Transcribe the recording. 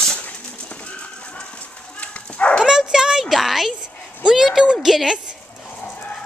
Come outside, guys. What are you doing, Guinness?